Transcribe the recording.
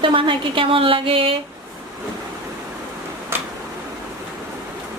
মানহাকে কেমন লাগে?